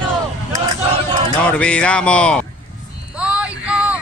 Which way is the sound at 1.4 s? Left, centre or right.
Centre.